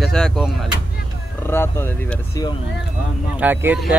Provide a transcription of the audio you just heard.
Que sea con el rato de diversión. Ah, no. Aquí.